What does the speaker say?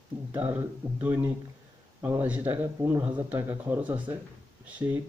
তার দৈনিক বাংলাদেশি টাকা 15,000 টাকা খরচ আছে। সেই।